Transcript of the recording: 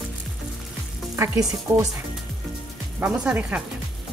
A que se cosa. Vamos a dejarla.